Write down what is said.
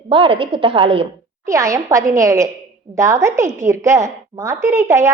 பாரதி புத்தகாலயம். அத்தியாயம் 17. தாகத்தை தீர்க்க மாத்திரை தயார்.